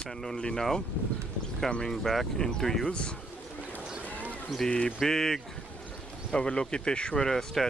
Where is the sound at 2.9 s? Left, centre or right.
Left.